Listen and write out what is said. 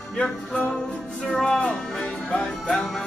Your clothes are all made by Balmain.